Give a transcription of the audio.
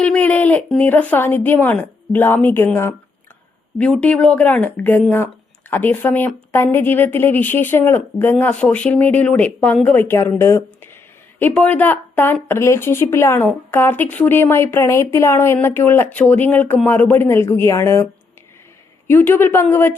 മീഡിയയിലെ നിറസാന്നിധ്യമാണ് ഗ്ലാമി ഗംഗ. ബ്യൂട്ടി വ്ളോഗറാണ് ഗംഗ. അതേസമയം തന്റെ ജീവിതത്തിലെ വിശേഷങ്ങളും ഗംഗ സോഷ്യൽ മീഡിയയിലൂടെ പങ്കുവയ്ക്കാറുണ്ട്. ഇപ്പോഴിതാ താൻ റിലേഷൻഷിപ്പിലാണോ, കാർത്തിക് സൂര്യയുമായി പ്രണയത്തിലാണോ എന്നൊക്കെയുള്ള ചോദ്യങ്ങൾക്ക് മറുപടി നൽകുകയാണ്. യൂട്യൂബിൽ പങ്കുവച്ച.